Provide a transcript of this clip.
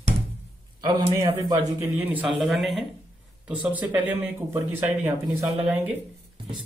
अब हमें यहाँ पे बाजू के लिए निशान लगाने हैं। तो सबसे पहले हम एक ऊपर की साइड यहाँ पे निशान लगाएंगे इस।